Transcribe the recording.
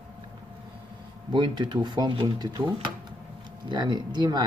0.2 في 1.2، يعني دي مع.